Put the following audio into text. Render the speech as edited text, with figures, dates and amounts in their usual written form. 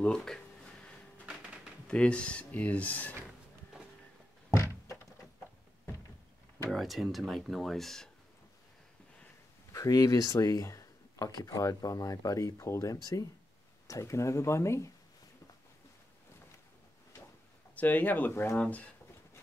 Look, this is where I tend to make noise. Previously occupied by my buddy Paul Dempsey, taken over by me. So you have a look round.